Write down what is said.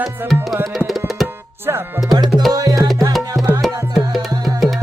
पोर. शाप पडतो या ठाण्या वाघाचा.